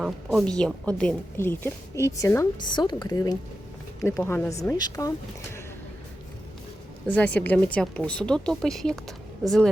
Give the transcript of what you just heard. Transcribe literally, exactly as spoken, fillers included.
Об'єм один літр і ціна сорок гривень. Непогана знижка. Засіб для миття посуду Топ Ефект. Зелений.